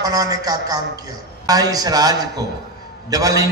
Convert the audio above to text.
बनाने का काम किया। इस राज्य को डबल।